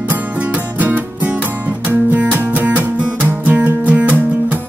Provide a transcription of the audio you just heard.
(no speech)